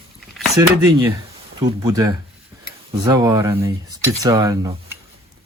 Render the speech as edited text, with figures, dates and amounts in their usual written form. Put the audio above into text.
Всередині тут буде заварений спеціально.